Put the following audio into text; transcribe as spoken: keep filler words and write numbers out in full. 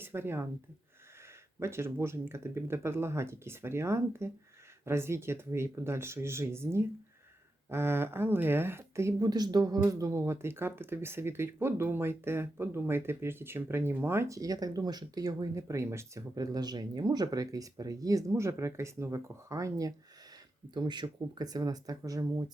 Варіанти. Бачиш, боженька тобі буде предлагати якісь варіанти развития твоєї подальшої жизни. Е, Але ти будеш довго роздумувати, і карти тобі совітують: подумайте, подумайте, прежде чим приймати. І я так думаю, що ти його і не приймеш, цього предложення. Може, про якийсь переїзд, може, про якесь нове кохання, тому що кубки — це в нас також емоції.